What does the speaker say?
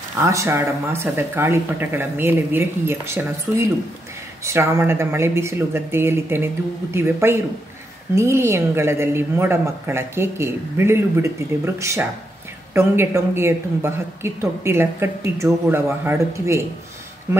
ಆಷಾಢ ಮಾಸದ ಗಾಳಿಪಟಗಳ ಮೇಲೆ ವಿರಹಿ ಯಕ್ಷನ ಸುಯಿಲು. ಶ್ರಾವಣದ ಮಳೆ ಬಿಸಿಲು ಗದ್ದೆಯಲ್ಲಿ ತೆನೆದೂಗುತ್ತಿವೆ ಪೈರು. ನೀಲಿಯಂಗಳದಲ್ಲಿ ಮೋಡ ಮಕ್ಕಳ ಕೇಕೆ, ಬಿಳಿಲು ಬಿಡುತ್ತಿದೆ ವೃಕ್ಷ. ಟೊಂಗೆ ಟೊಂಗೆಯ ತುಂಬ ಹಕ್ಕಿ ತೊಟ್ಟಿಲ ಕಟ್ಟಿ ಜೋಗುಳವ ಹಾಡುತ್ತಿವೆ.